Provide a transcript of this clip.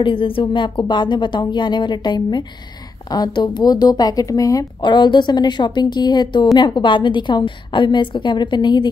Reason से वो मैं आपको बाद में बताऊंगी आने वाले टाइम में। तो वो 2 पैकेट में है और ऑल्दो से मैंने शॉपिंग की है तो मैं आपको बाद में दिखाऊंगी, अभी मैं इसको कैमरे पे नहीं।